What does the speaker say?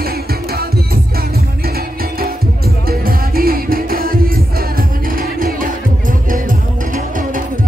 బిందా తీసుకరమని నీళ్ళకు పోతే. రాగి బింద తీసుకరమని నీళ్ళకు పోతే. రాములో.